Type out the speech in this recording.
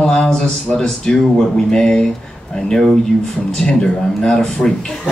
Allows us, let us do what we may. I know you from Tinder, I'm not a freak.